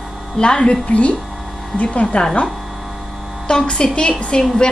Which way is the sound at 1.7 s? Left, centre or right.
Left.